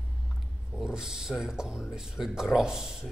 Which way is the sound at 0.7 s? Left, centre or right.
Centre.